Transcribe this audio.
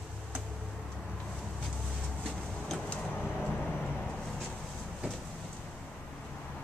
(no speech)